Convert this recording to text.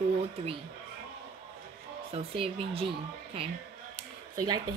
43. So 7G, okay? So you like the